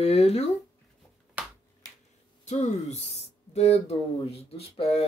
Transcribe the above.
Toes, dedos dos pés.